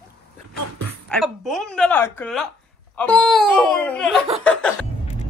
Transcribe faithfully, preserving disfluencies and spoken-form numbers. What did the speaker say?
A boom de la cla. A boom.